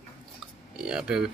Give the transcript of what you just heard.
यहाँ पे अभी।